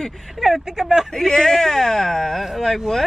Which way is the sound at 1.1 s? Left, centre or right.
Centre.